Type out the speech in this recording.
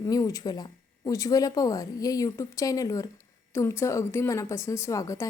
मी उज्ज्वला, उज्ज्वला पवार या यूट्यूब चॅनलवर तुमचं अगदी मनापासून स्वागत आहे.